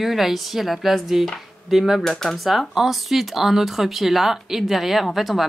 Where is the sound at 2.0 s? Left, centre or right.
Centre.